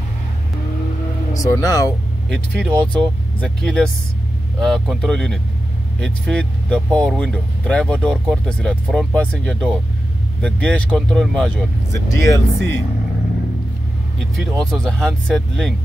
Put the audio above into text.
So now it feed also the keyless control unit. It feed the power window, driver door courtesy light, front passenger door, the gauge control module, the DLC. It feed also the handset link.